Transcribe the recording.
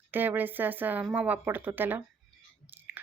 त्यावेळेस असं मवा पडतो त्याला.